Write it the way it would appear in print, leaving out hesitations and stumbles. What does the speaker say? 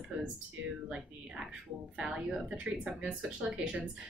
Opposed to like the actual value of the treat. So I'm going to switch locations.